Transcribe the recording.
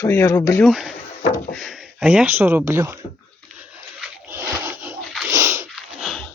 Що я роблю? А я що роблю?